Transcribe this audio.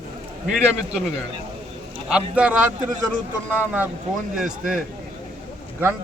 Media మిత్రులు కానీ అర్ధరాత్రి జరుగుతున్నా నాకు ఫోన్ చేస్తే గంట.